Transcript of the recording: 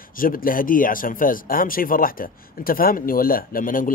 جبت له هديه عشان فاز، اهم شيء فرحته. انت فهمتني ولا؟ لما نقول.